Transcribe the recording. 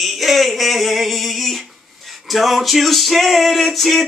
Yeah. Don't you shed a tear.